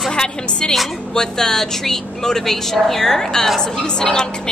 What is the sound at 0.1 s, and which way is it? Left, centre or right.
A woman's voice, centre.